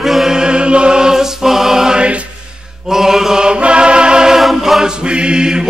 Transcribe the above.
Perilous fight o'er the ramparts we